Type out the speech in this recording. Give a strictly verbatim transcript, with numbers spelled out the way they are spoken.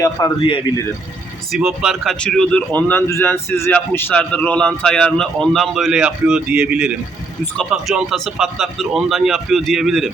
Yapar diyebilirim. Siboplar kaçırıyordur, ondan düzensiz yapmışlardır rolant ayarını, ondan böyle yapıyor diyebilirim. Üst kapak contası patlaktır, ondan yapıyor diyebilirim.